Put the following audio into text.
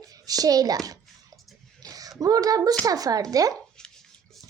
Şeyler. Burada bu sefer de.